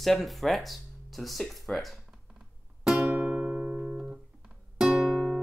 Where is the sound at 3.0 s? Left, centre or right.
Right.